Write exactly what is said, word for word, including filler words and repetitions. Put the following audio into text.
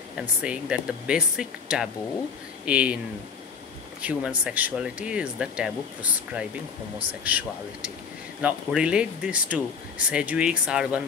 And saying that the basic taboo in human sexuality is the taboo prescribing homosexuality. Now relate this to Sedgwick's urban.